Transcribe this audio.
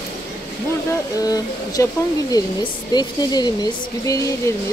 Burada Japon güllerimiz, defnelerimiz, biberiyelerimiz.